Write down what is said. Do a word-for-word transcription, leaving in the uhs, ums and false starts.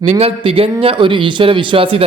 നിങ്ങൾ തികഞ്ഞ ഒരു ഈശ്വര വിശ്വാസി.